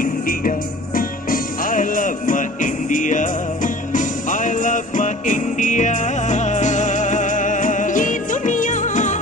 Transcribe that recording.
India, I love my India, I love my India. ये दुनिया।